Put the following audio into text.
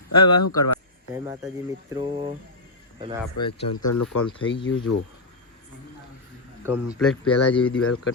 હવે શું કરવા? જય માતાજી મિત્રો. અને આપણે ચણતરનું કામ થઈ ગયું, જો કમ્પ્લીટ પહેલાં જેવી દિવાલ કરી.